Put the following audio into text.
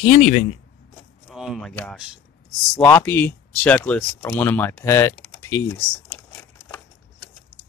Can't even, oh my gosh. Sloppy checklists are one of my pet peeves.